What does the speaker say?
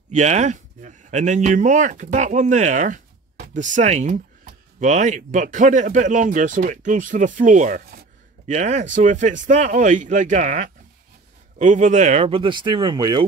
Yeah? Yeah. And then you mark that one there, the same, right? But cut it a bit longer so it goes to the floor. Yeah? So if it's that height, like that, over there with the steering wheel,